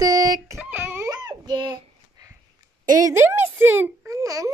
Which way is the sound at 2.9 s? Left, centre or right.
Right.